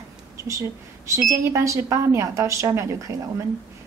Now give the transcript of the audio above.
就是时间一般是8秒到12秒就可以了。我们。